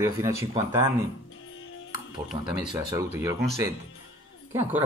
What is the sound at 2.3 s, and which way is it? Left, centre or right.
Speech, centre.